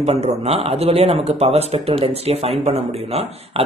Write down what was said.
பண்றோம்னா அது வழியா நமக்கு பவர் ஸ்பெக்ட்ரல் டென்சிட்டியை ஃபைண்ட் பண்ண முடியும்னா.